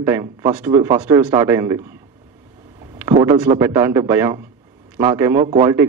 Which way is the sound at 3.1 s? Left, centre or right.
Centre.